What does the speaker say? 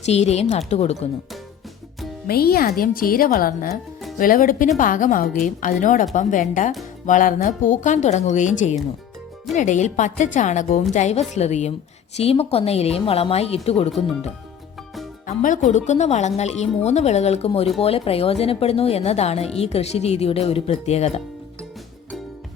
ചീരയും നട്ടുകൊടുക്കുന്നു. മെയ് ആദ്യം ചീര വളർന്ന് വിളവെടുപ്പിന് പാകമാവുകയും അതിനോടൊപ്പം വെണ്ട വളർന്ന് പൂക്കാൻ തുടങ്ങുകയും ചെയ്യുന്നു. ഇതിനിടയിൽ പച്ച ചാണകവും ജൈവ സ്ലറിയും ശീമക്കൊന്നയിലയും വളമായി ഇട്ടുകൊടുക്കുന്നുണ്ട്. നമ്മൾ കൊടുക്കുന്ന വളങ്ങൾ ഈ മൂന്ന് വിളകൾക്കും ഒരുപോലെ പ്രയോജനപ്പെടുന്നു എന്നതാണ് ഈ കൃഷിരീതിയുടെ ഒരു പ്രത്യേകത.